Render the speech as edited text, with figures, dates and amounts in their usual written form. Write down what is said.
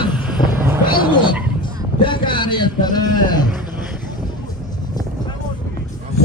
Való! Dekán érte le!